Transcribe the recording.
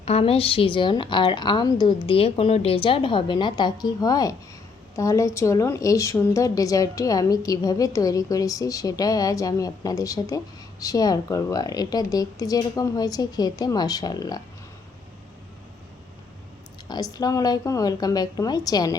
আমের সিজন আর আম দুধ দিয়ে কোনো ডেজার্ট হবে না তা কি হয়? তাহলে চলুন এই সুন্দর ডেজার্টটি আমি কিভাবে তৈরি করেছি সেটাই আজ আমি আপনাদের সাথে শেয়ার করব। আর এটা দেখতে যেরকম হয়েছে খেতে মাশাআল্লাহ। আসসালামু আলাইকুম, welcome back to my channel.